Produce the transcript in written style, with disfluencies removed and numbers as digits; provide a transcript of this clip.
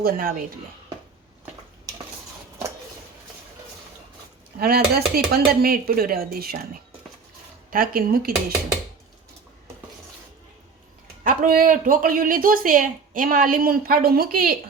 સુગંધ આવે એટલે. હવે આ 10થી 15 મિનિટ પડ્યું રહેવા દઈશું, આને ઢાંકીને મૂકી દઈશું. આપણું એ ઢોકળિયું લીધું છે, એમાં લીંબુનું ફાડું મૂકી.